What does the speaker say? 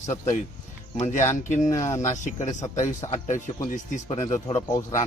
27 म्हणजे आणखीन नाशिककडे 27, 28, 29, 30पर्यंत थोडा पाऊस राहणार.